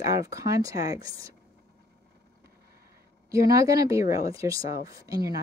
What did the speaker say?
Out of context, you're not going to be real with yourself, and you're not